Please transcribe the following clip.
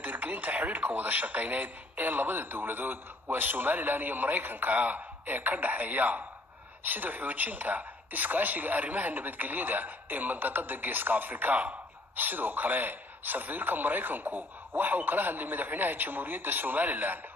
Dargelinta xidhiidhka wada shaqayneed ee labada dowladood, waa Somaliland iyo Maraykanka, ee ka dhexeeya, sida xoojinta iskaashiga arrimaha nabadgelyada ee mandaqada Geeska Afrika. Sidoo kale safiirka Maraykanku waxa uu kala hadlay madaxweynaha Jamhuuriyadda Somaliland.